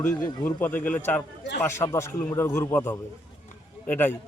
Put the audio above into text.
ঘুরপথে গেলে 4, 5, 7, 10 কিলোমিটার ঘুরপথ হবে, এটাই।